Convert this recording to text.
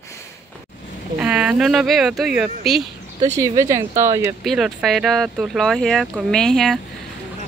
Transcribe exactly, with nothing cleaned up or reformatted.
À nó nó bây giờ tôi vừa pi tôi chỉ với chẳng to vừa pi lột phải đó tụt lo here của mẹ here.